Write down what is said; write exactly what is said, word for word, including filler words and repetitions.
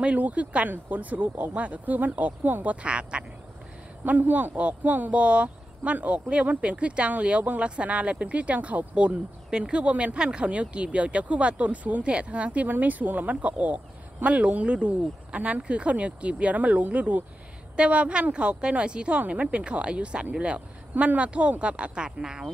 ไม่รู้คือกันผลสรุปออกมาก็คือมันออกห่วงบ่ถากัน มันห่วงออกห่วงบอมันออกเลี้ยวมันเป็นคือจังเหลียวบางลักษณะอะไรเป็นคือจังเขาปนเป็นคือบ่แม่นพันธุ์ข้าวเหนียวกีบเดียวจะคือว่าต้นสูงแท้ทั้งที่มันไม่สูงแล้วมันก็ออก มันหลงฤดู อันนั้นคือข้าวเหนียวกีบเดียวนะมันหลงฤดู แต่ว่าพันธุ์เขาไก่หน่อยสีทองเนี่ยมันเป็นเขาอายุสั้นอยู่แล้ว มันมาโท่มกับอากาศหนาว